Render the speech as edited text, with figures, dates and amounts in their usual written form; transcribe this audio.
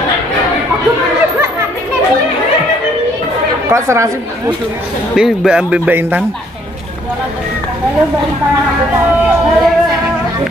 Kok serasi ini Mbak Intan? Halo Mbak Intan.